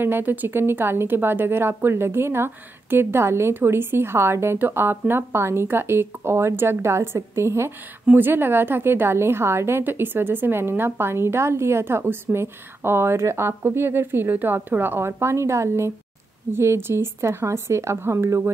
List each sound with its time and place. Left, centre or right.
0.0 s a woman's voice: right
8.1 s a woman's voice: right